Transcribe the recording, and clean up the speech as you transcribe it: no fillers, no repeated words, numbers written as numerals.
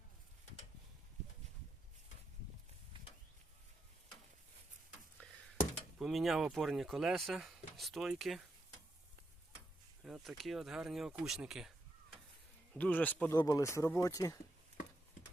Поміняв опорні колеса, стойки. Ось такі от гарні окучники. Дуже сподобались в роботі.